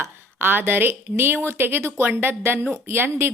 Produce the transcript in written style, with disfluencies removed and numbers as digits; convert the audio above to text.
ಆದರೆ ನೀವು ತೆಗೆದುಕೊಂಡದ್ದನ್ನು ಎಂದಿಗೂ.